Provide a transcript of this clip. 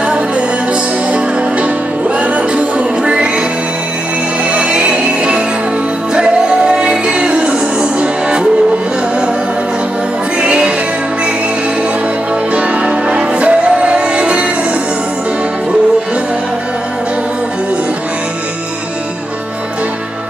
When I couldn't breathe. Thank you for loving me. Thank you for loving me.